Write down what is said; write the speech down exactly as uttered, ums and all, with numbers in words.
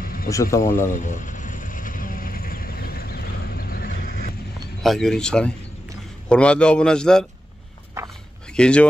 O'sha tomonlarda bor. Ha, yuring chiqaring. Hurmatli obunachilar, Kenja.